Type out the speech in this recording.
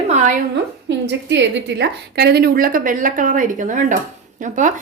മായമൊന്നും inject ചെയ്തിട്ടില്ല, കാരണം ഇതിന്റെ ഉള്ളൊക്കെ വെള്ള കളറായിരിക്കുന്നത് കണ്ടോ. അപ്പോൾ